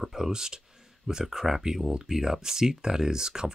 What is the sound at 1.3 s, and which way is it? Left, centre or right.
Speech, centre.